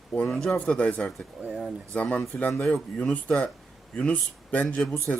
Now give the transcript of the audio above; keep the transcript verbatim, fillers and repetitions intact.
onuncu haftadayız artık. Yani. Zaman filan da yok. Yunus da Yunus bence bu sezon